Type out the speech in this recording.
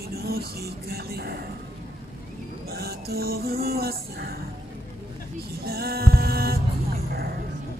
の光まとう朝開く。